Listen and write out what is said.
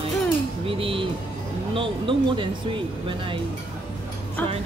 Really, no more than three when I try.